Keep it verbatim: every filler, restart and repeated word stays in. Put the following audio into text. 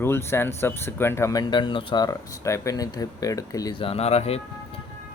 Rules and subsequent अमेंडमेंटनुसार stipend इथे paid केली जाणार आहे.